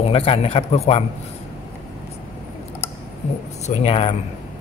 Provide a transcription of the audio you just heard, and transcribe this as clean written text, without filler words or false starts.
งแล้วกันนะครับ เพื่อความ สวยงาม